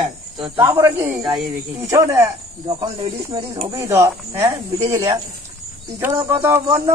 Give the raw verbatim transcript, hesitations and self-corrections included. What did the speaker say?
তারপরে কি পিছনে যখন লেডিস মেডিস হবেই ধর, হ্যাঁ বিটে দিলে পিছনে কত বন্য।